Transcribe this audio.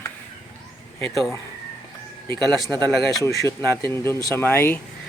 Ito, ikalas na talaga, isushoot natin dun sa may